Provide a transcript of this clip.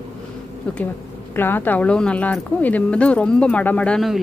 ஓகேவா? கிளாத் அவ்வளோ நல்லாயிருக்கும். இது வந்து ரொம்ப மடமடன்னு.